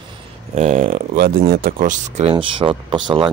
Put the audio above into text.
Введення також скріншот посилання.